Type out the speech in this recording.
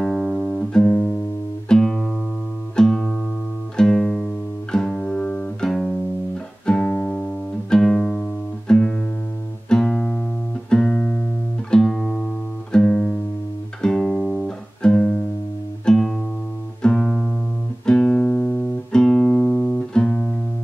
(no speech)